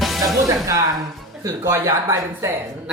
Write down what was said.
และผู้จัดการถือกอยาร์ดใบเป็นแสน